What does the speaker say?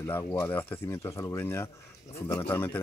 El agua de abastecimiento de Salobreña fundamentalmente